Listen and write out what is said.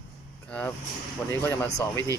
ครับ วันนี้ก็จะมาสอนวิธี